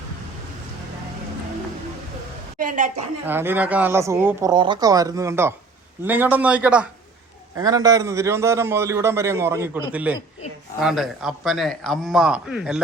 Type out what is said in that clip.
അലീനൊക്കെ നല്ല സൂപ്പർ ഉറക്കമായിരുന്നു കണ്ടോ. ഇല്ല, ഇങ്ങോട്ടൊന്ന് നോക്കിക്കടാ, എങ്ങനെ ഉണ്ടായിരുന്നു? തിരുവനന്തപുരം മുതൽ ഇവിടം വരെ അങ്ങ് ഉറങ്ങിക്കൊടുത്തില്ലേ? ആണ്ടേ അപ്പനെ അമ്മ.